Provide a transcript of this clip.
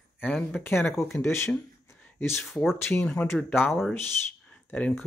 And mechanical condition is $1,400. That includes